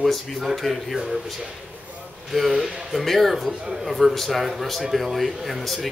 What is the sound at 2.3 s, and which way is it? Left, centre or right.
Speech, centre.